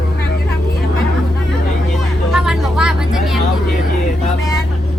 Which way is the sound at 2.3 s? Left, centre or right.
Centre.